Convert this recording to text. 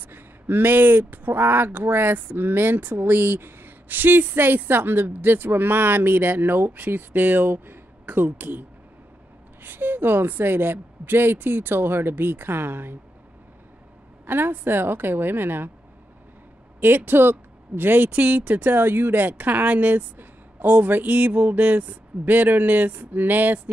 made progress mentally. She say something to just remind me that nope, she's still kooky. She gonna say that JT told her to be kind. And I said, okay, wait a minute now. It took JT to tell you that kindness over evilness, bitterness, nasty.